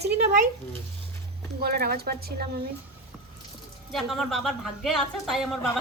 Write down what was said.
ছিলি না ভাই, গলার আওয়াজ পাচ্ছিলাম আমি। যাক, আমার বাবার ভাগ্যে আছে, তাই আমার বাবা।